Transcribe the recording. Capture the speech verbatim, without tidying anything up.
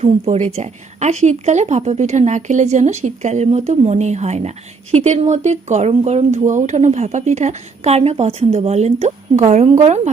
ধুম পড়ে যায়। আর শীতকালে ভাপা পিঠা না খেলে যেন শীতকালের মতো মনেই হয় না। শীতের মধ্যে গরম গরম ধোয়া উঠানো ভাপা পিঠা কার না পছন্দ বলেন তো? গরম গরম।